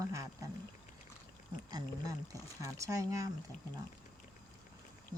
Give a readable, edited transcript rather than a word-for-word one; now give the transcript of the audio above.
หาดอันนั้นแท้หาดชายงามแท้พี่น้อง